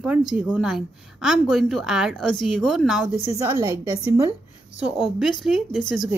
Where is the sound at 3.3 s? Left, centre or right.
Centre.